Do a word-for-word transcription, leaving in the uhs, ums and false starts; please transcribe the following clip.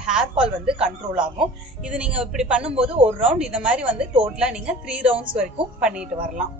Hair fall வந்து control ஆகும். இது நீங்க இப்படி பண்ணும்போது ஒரு ரவுண்ட் இந்த மாதிரி வந்து டோட்டலா நீங்க த்ரீ ரவுண்ட்ஸ் வரைக்கும் பண்ணிட்டு வரலாம்.